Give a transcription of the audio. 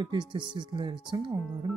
Biz de sizler için onların